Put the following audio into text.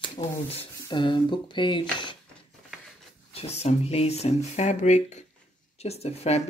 Old book page, just some lace and fabric, just a